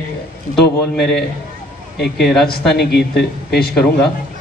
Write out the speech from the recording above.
दो बोल मेरे एक राजस्थानी गीत पेश करूंगा।